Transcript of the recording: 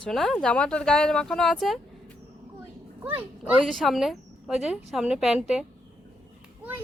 না জামাটার গায়ে মাখানো আছে, ওই যে সামনে, ওই যে সামনে প্যান্টে।